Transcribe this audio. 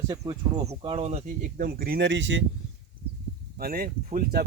છે, કોઈ છોડવો હુકાણો નથી, એકદમ ગ્રીનરી છે અને ફૂલ ચાપ.